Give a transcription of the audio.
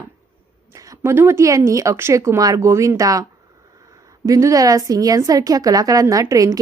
मधुमती यांनी अक्षय कुमार, गोविंदा, बिंदू दारा सिंग यांसारख्या कलाकारांना ट्रेन.